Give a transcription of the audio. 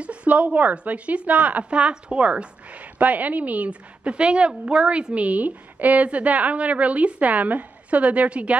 She's a slow horse. Like, she's not a fast horse by any means. The thing that worries me is that I'm going to release them so that they're together.